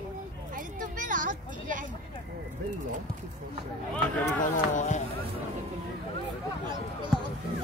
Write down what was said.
Hai detto Belotti, cioè. Bellotti forse. Pericolo.